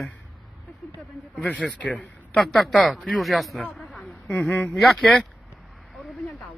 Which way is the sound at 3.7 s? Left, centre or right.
Centre.